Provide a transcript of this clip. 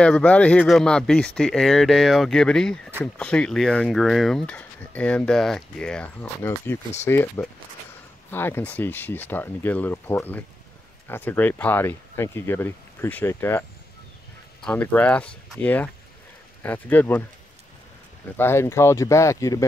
Everybody, here go my beastie Airedale Gibbity, completely ungroomed. And yeah, I don't know if you can see it, but I can see she's starting to get a little portly. That's a great potty. Thank you, Gibbity. Appreciate that. On the grass, yeah, that's a good one. And if I hadn't called you back, you'd have been